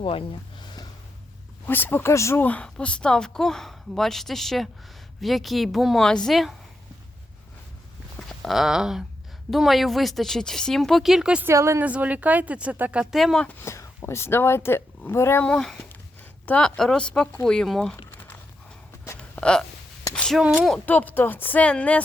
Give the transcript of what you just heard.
Ось покажу поставку. Бачите ще, в якій бумазі. Думаю, вистачить всім по кількості, але не зволікайте, це така тема. Ось давайте беремо та розпакуємо. Чому? Тобто, це не